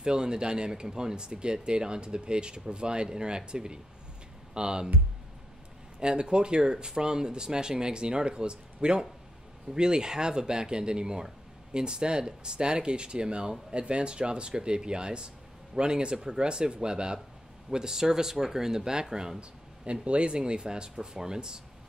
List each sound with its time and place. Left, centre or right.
0.0 s speech: right
5.9 s speech: right
19.8 s speech: right